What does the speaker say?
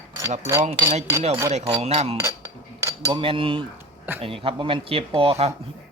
รับรองคนไหนกินแล้วบ่ได้เข้าห้องน้ำ บ่แม่นไอ้นี่ครับบ่แม่นเชฟปอครับ